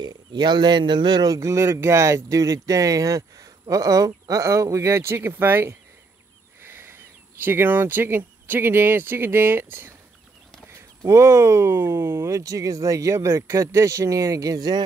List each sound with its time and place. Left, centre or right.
0.0 s speech: right
11.1 s speech: right